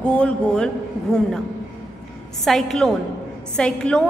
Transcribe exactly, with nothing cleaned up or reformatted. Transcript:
गोल गोल घूमना। Cyclone, cyclone.